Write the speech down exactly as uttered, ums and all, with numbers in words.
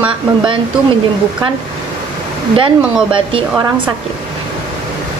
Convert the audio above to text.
Membantu menyembuhkan dan mengobati orang sakit.